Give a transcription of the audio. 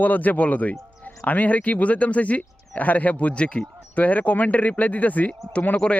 বলদ যে বলদই। আমি হ্যাঁ কি বুঝাইতাম চাইছি, আরে হ্যাঁ বুঝছে কি। তো হ্যাঁ কমেন্টে রিপ্লাই দিতেছি। তো মনে করো।